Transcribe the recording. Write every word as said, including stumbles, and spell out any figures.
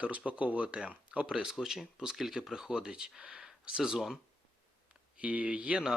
Розпаковувати оприскувачі, оскільки приходить сезон і є на.